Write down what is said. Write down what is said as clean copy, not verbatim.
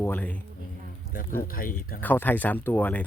เลย แล้วเข้าไทยอีกต่างหาก เข้าไทยสามตัวเลย